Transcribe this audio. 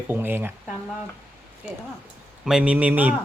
ปรุงเองอะ ตามมาเกะแล้ว ไม่มีไม่มี